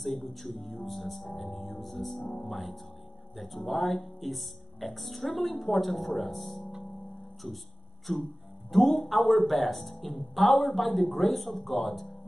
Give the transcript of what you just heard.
Able to use us and use us mightily. That's why it's extremely important for us to do our best, empowered by the grace of God.